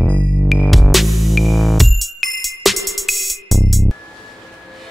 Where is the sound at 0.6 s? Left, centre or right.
Centre.